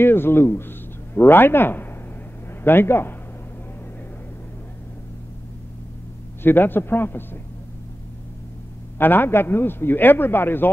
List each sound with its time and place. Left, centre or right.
0.0 s a man's voice: left
6.4 s a man's voice: left
8.9 s a man's voice: left